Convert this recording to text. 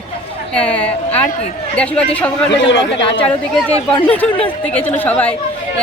আর কি দেশবাসী সকলে যেন ভালো থাকে, আর চারিদিকে যে বন্যা টন্যা থেকে যেন সবাই।